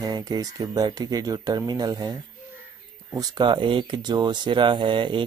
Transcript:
हैं कि इसके बैटरी के जो टर्मिनल हैं उसका एक जो सिरा है, एक।